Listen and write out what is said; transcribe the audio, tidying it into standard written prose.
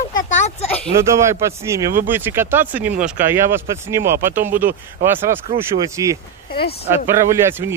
Кататься. Ну давай подснимем. Вы будете кататься немножко, а я вас подсниму, а потом буду вас раскручивать и Хорошо. Отправлять вниз.